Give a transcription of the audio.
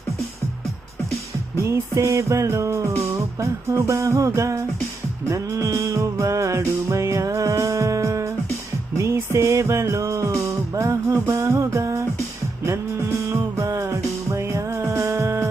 నీ సేవలో బహుబహుగా నన్ను వాడుమయా. నీ సేవలో బహుబహుగా నన్ను వాడుమయా.